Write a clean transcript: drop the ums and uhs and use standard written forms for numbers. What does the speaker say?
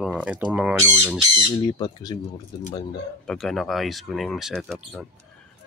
Itong mga lowlands ko, lilipat ko siguro dun banda pagka nakaayos ko na yung setup doon.